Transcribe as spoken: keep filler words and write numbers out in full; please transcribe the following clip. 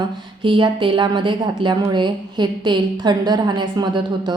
ही या तेलामध्ये घातल्यामुळे हे तेल थंड राहण्यास मदत होतं.